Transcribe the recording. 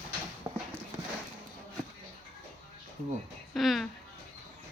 হুম।